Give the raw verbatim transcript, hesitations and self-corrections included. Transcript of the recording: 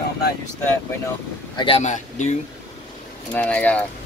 I'm not used to that, but you know, I got my dew, and then I got.